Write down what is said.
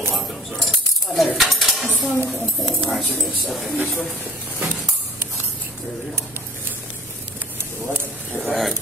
Locked, I'm sorry. All right, sir, step back this way. Right here. To the left. All right.